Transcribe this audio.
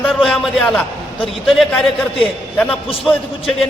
लोह्यामध्ये आला तर इथले कार्यकर्ते त्यांना पुष्पगुच्छ देणे.